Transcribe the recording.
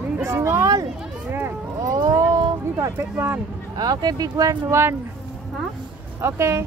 Small. Yeah. Oh. 呢個係 big one。 Okay, big one, one. 嚇？ Okay.